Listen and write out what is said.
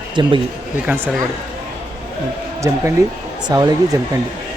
ಜಂಬಗಿ ಇಲ್ಲಿ ಕಾಣಿಸ್ತಾರೆ ಗಾಡಿ. ಜಮಖಂಡಿ, ಸಾವಳಗಿ, ಜಮಖಂಡಿ.